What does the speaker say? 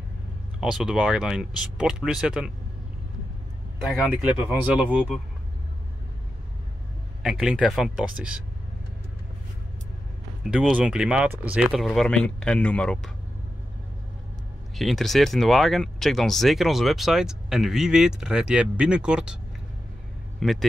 Als we de wagen dan in Sport Plus zetten, dan gaan die kleppen vanzelf open en klinkt hij fantastisch. Dual zone klimaat, zetelverwarming en noem maar op. Geïnteresseerd in de wagen? Check dan zeker onze website en wie weet rijd jij binnenkort met